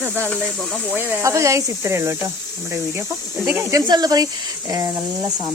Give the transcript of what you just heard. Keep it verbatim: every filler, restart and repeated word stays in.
അപ്പൊ ഗൈസ്, ഇത്രയേ ഉള്ളൂ കേട്ടോ നമ്മുടെ വീഡിയോ. അപ്പം എന്തൊക്കെ ഐറ്റംസ് ഉള്ളത് പറയും. നല്ല.